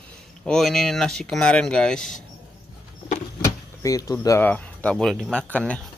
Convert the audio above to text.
Oh, ini nasi kemarin guys. Tapi itu udah tak boleh dimakan ya.